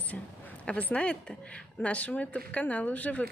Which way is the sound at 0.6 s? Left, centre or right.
Left.